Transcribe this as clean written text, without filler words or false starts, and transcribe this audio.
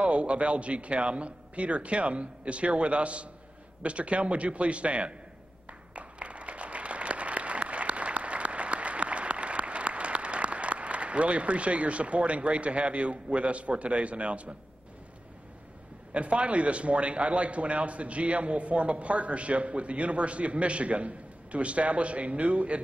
Of LG Chem, Peter Kim, is here with us. Mr. Kim, would you please stand? Really appreciate your support and great to have you with us for today's announcement. And finally this morning, I'd like to announce that GM will form a partnership with the University of Michigan to establish a new